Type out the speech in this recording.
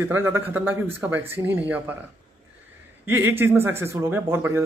इतना ज़्यादा खतरनाक है इसका वैक्सीन ही नहीं आ पा रहा। ये एक चीज़ में सक्सेसफुल हो गया, बहुत बढ़िया।